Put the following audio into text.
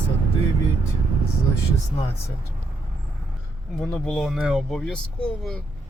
9 з 16. Воно було не обов'язкове.